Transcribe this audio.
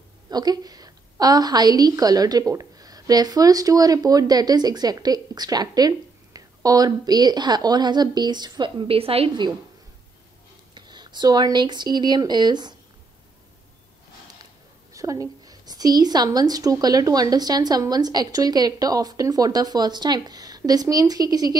Okay, a highly colored report refers to a report that is extracted or has a bayside view. So our next idiom is, see someone's true color, to understand someone's actual character, often for the first time. This means कि किसी के